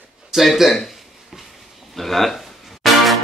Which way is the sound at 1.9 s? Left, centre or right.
Centre.